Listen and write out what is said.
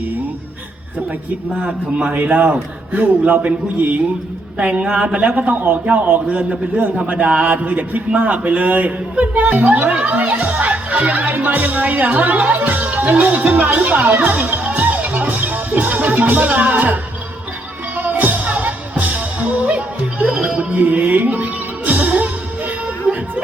หญิง จะไปคิดมากทำไมเล่า ลูกเราเป็นผู้หญิง แต่งงานไปแล้วก็ต้องออกเหย้าออกเรือนนะเป็นเรื่องธรรมดา เธออย่าคิดมากไปเลย คุณนาย เฮ้ยไปยังไงมายังไงเนี่ยฮะ นั่นลูกฉันมาหรือเปล่า แม่ศรีมาลาน่ะ คุณหญิง